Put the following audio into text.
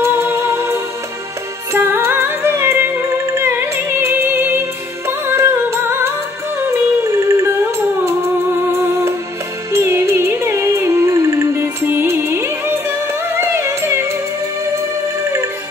സാഗരങ്ങളെ മറുവാക്കുമിണ്ടുമോ? എവിടെ എന്റെ സ്നേഹഗായകൻ?